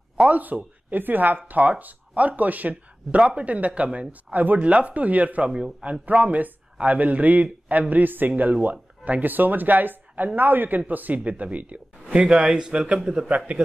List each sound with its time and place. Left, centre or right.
0.3 s speech: right
5.5 s speech: right
6.0 s a man's voice: right